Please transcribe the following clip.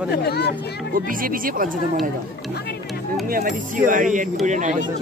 ओ बिजे बिजे भन्छ त मलाई त।